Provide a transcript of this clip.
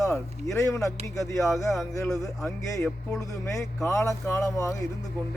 இறைவன் அக்னி கதியாக அங்கே எப்பொழுதுமே காலகாலமாக இருந்து கொண்டு.